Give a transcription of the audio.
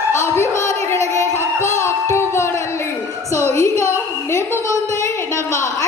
ಅಭಿಮಾನಿಗಳಿಗೆ ಹಬ್ಬ ಅಕ್ಟೋಬರ್ ಅಲ್ಲಿ. ಸೊ ಈಗ ನಿಮ್ಮ ಮುಂದೆ ನಮ್ಮ.